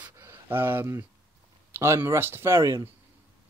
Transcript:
I'm a Rastafarian.